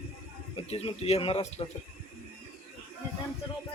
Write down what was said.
मग तेच म्हणतो, येणार असला तर. नाही तर आमचं रोप.